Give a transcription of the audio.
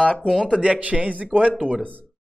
conta de exchanges e corretoras.